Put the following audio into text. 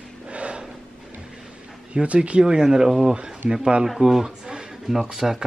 यो चाहिँ के हो यहाँनिर? ओहो, नेपालको नक्सा।